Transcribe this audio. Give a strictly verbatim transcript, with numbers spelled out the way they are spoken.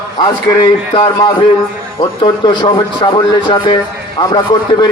আজকের এই ইফতার মাহফিল অত্যন্ত সাফল্যের সাথে আমরা করতে পেরে।